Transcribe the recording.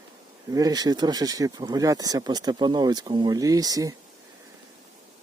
Вирішив трошечки прогулятися по Степановицькому лісі.